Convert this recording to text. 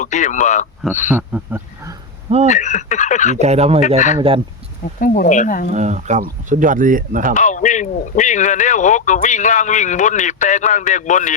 กทีมว่า ดีใจนำ ดีใจนำอาจารย์ ทั้งบนทั้งล่าง เออ ครับ สุดยอดเลยนะครับ เอ้า วิ่งอันนี้หกก็วิ่งล่างวิ่งบนอีก แตกล่างแตกบนอีก